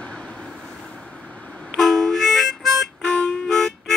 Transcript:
(no speech)